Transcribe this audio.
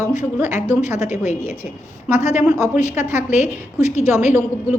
অংশগুলো একদম সাদাটে হয়ে গিয়েছে। মাথা যেমন অপরিষ্কার থাকলে খুশকি জমে, লোমকূপগুলো।